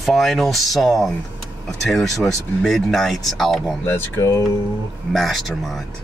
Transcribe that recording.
Final song of Taylor Swift's Midnights album. Let's go. Mastermind.